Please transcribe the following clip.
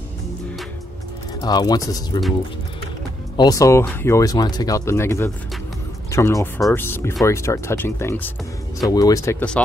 Once this is removed. Also, you always want to take out the negative terminal first before you start touching things. So we always take this off.